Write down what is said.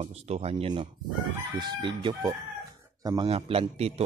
Magustuhan nyo, no, this video po sa mga plantito.